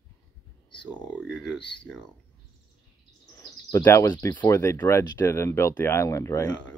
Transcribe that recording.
So you just, you know. But that was before they dredged it and built the island, right? Yeah.